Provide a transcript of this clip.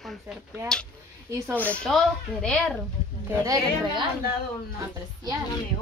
Conservar y sobre todo querer el regalo, apreciar.